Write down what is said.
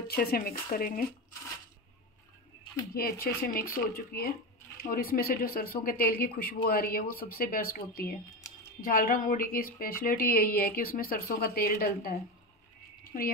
अच्छे से मिक्स करेंगे। ये अच्छे से मिक्स हो चुकी है और इसमें से जो सरसों के तेल की खुशबू आ रही है वो सबसे बेस्ट होती है। झालरा मुरड़ी की स्पेशलिटी यही है कि उसमें सरसों का तेल डलता है। और ये।